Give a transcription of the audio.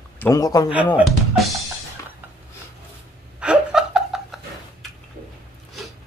너무 가까운.